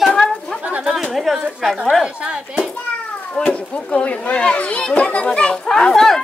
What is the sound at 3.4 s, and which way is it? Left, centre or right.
A child's voice, centre.